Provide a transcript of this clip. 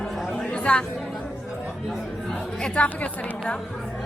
Güzel. Etrafı göstereyim bir daha.